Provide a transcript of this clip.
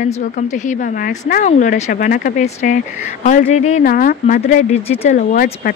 Welcome to Hiba Maths. நான் உங்களோட ஷபானாக்கா பேசுகிறேன். ஆல்ரெடி நான் மதுரை டிஜிட்டல் அவார்ட்ஸ்.